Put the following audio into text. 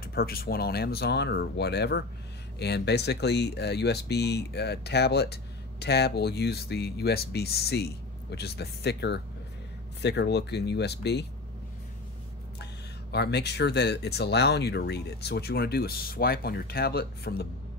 To purchase one on Amazon or whatever. And basically, a USB tablet tab will use the USB-C, which is the thicker looking USB. All right, make sure that it's allowing you to read it. So what you want to do is swipe on your tablet from the